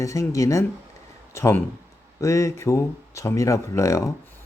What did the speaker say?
생기는 점을 교점이라 불러요.